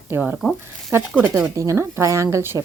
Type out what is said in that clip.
இருக்கும். கட் கொடுத்து விட்டிங்கன்னா ட்ரையாங்கிள் ஷேப்.